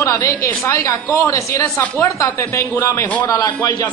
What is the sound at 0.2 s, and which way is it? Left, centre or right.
A woman's voice, left.